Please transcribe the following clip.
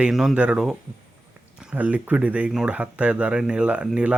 ಇನ್ನೊಂದೆರಡು ಲಿಕ್ವಿಡ್ ಇದೆ. ಈಗ ನೋಡಿ ಹಾಕ್ತಾ ಇದ್ದಾರೆ. ನೀಲ.